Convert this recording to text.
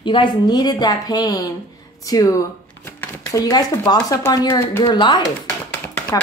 You guys needed that pain so you guys could boss up on your life.